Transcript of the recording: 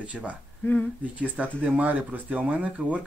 ceva. Deci este atât de mare prostia umană că.